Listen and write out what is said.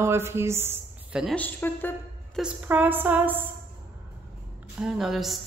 If he's finished with this process. I don't know, there's